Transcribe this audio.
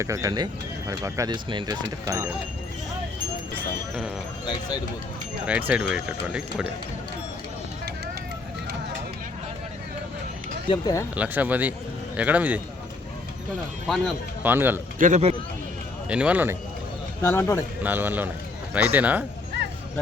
ఎక్కకండి. మరి పక్కా తీసుకునే ఇంట్రెస్ట్ ఉంటే కాల్ చేయండి. Right side. Right side పోయేటటువంటి కోడి. చెప్తే. 1,10,000. ఎక్కడ ఇది? పాన్గల్. పాన్గల్. ఎన్ని వన్లు ఉన్నాయి? 4 వంటలు. 4 వన్లు ఉన్నాయి. రైతేనా?